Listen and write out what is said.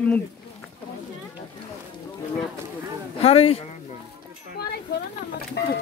Hari.